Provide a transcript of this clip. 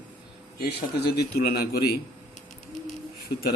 এর সাথে যদি তুলনা করি, সুতরাং।